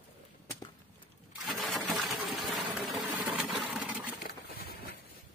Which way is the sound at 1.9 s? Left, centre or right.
Centre.